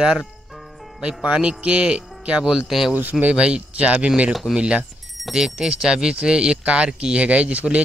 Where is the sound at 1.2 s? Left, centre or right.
Right.